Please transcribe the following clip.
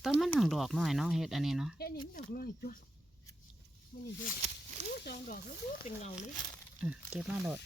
ต้นมันหังดอกหน่อยเนาะเห็ดอันนี้เนาะ เฮ็ดนี่มันดอกน้อยตัว มันนี่เด้ออู้สองดอกแล้วอู้เป็นเงาเลย เก็บมาโลด